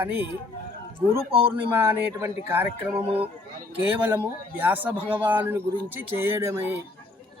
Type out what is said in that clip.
కానీ గురు పౌర్ణిమ అనేటువంటి కార్యక్రమము కేవలము వ్యాస భగవానుని గురించి చేయడమే.